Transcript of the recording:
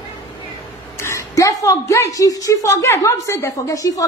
They forget, she forget, not say they forget, she forget.